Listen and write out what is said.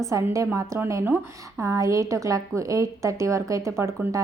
Sunday మాత్రం నేను 8 o'clock 8:30 వరకు అయితే పడుకుంటాను.